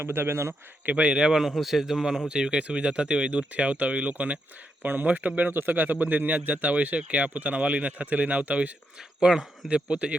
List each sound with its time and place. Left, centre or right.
0.0 s speech: right
0.9 s speech: right
9.0 s speech: centre
9.6 s speech: right